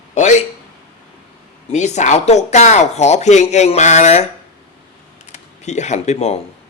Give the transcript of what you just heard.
เอ้ย มีสาวโต๊ะเก้าขอเพลงเองมานะ พี่หันไปมอง